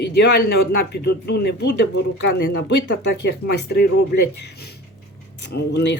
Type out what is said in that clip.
Ідеально одна під одну не буде, бо рука не набита, так як майстри роблять. У них.